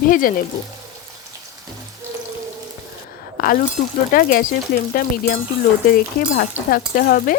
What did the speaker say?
ভেজে নেব। আলুর টুকরোটা গ্যাসের ফ্লেমটা মিডিয়াম টু লোতে রেখে ভাজতে থাকতে হবে।